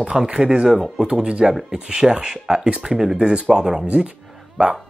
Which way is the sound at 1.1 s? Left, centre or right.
Right.